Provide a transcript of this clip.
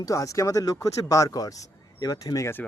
কিন্তু আজকে আমাদের লক্ষ্য হচ্ছে বারকর্স। এবার থেমে গেছে।